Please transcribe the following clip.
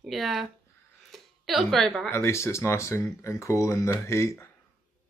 Yeah. It'll grow back. At least it's nice and cool in the heat.